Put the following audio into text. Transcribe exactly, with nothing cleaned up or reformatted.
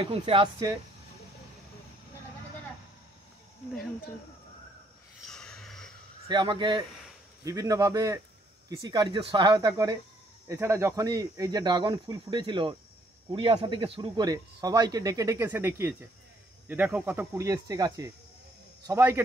দেখুন সে আসছে, সে আমাকে বিভিন্নভাবে কৃষিকার্যে সহায়তা করে। এছাড়া যখনই এই যে ড্রাগন ফুল ফুটেছিল, কুড়ি আসা থেকে শুরু করে সবাইকে ডেকে ডেকে সে দেখিয়েছে যে দেখো কত কুড়ি এসছে গাছে, সবাইকে।